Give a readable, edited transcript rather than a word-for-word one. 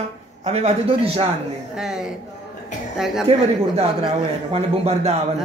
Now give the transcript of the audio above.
Avevate 12 anni. Che vi ricordate della guerra, quando bombardavano?